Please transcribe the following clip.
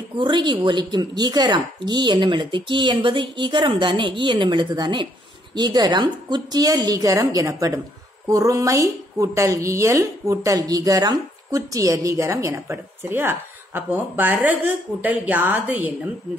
குறுகி ஒலிக்கும் இகரம், ஈ என்னும் எழுத்து, கி என்பது இகரம் தானே, ஈ என்னும் எழுத்து தானே, இகரம் குற்றிய லிகரம் எனப்படும். குறுமை கூட்டல் இயல் கூட்டல் இகரம் குற்றிய லிகரம் எனப்படும். சரியா? அப்போ வரகு கூட்டல் யாது என்னும் இந்த